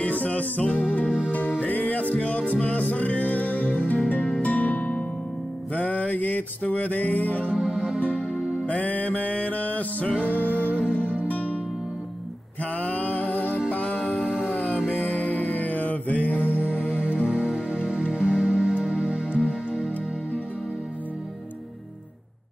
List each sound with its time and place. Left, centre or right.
0.0 s music: left
1.0 s music: right
1.3 s music: left
7.5 s music: centre
8.6 s music: left
10.7 s music: right
11.2 s music: left
12.7 s a sound: left
13.7 s music: left
15.0 s music: left
16.9 s music: right